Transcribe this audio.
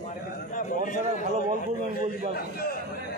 ভরসাটা ভালো বল করবে আমি বলতে পারবো।